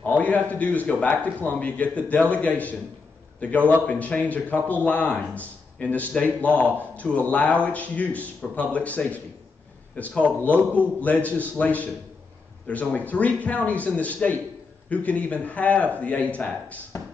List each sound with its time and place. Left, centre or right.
0.0 s a man's voice: centre